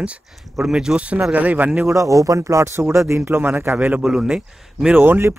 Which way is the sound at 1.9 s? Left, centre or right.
Right.